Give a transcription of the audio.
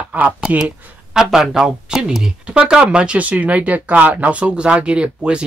အဖြစ် up and down ဖြစ်နေတယ်။တစ်ဖက်က Manchester United ကနောက်ဆုံးကစားခဲ့တဲ့ပွဲစ